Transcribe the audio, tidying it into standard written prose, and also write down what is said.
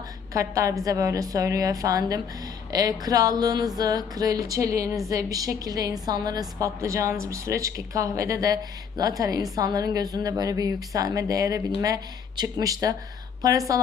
Kartlar bize böyle söylüyor efendim. Krallığınızı, kraliçeliğinizi bir şekilde insanlara ispatlayacağınız bir süreç ki kahvede de zaten insanların gözünde böyle bir yükselme, değere binme çıkmıştı. Parasal